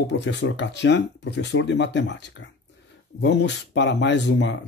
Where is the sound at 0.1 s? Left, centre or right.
Left.